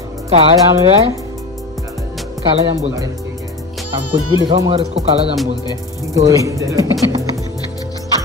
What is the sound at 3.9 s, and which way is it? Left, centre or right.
Speech, right.